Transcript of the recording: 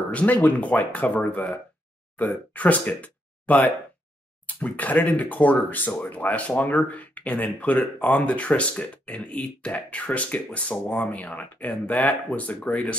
And they wouldn't quite cover the Triscuit, but we cut it into quarters so it would last longer, and then put it on the Triscuit and eat that Triscuit with salami on it. And that was the greatest.